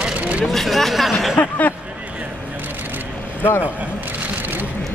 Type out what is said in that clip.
Да.